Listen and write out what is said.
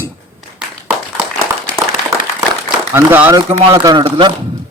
அந்த ஆரோக்கியமான காலகட்டத்தில்.